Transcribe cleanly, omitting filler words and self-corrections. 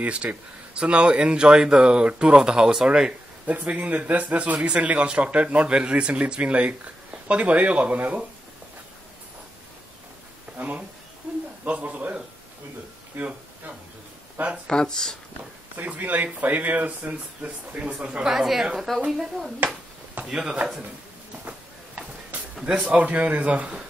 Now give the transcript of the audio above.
Estate. So now enjoy the tour of the house. All right, let's begin with this. This was recently constructed. Not very recently. It's been like कति भयो यो घर बनाएको आमा? 10 वर्ष भयो यो? पाँच। पाँच। So it's been like 5 years since this thing was constructed out here. बाजेहरूको त उहिले त हो नि। यो त थाहा छैन। This out here is a